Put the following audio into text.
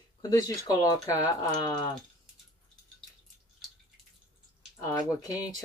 Quando a gente coloca a água quente,